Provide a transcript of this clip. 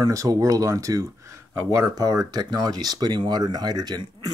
Turn this whole world onto water-powered technology, splitting water into hydrogen.